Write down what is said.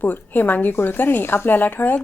हेमांगी कुलकर्णी आपल्याला ठळक.